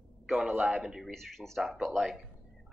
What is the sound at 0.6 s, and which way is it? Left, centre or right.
Speech, centre.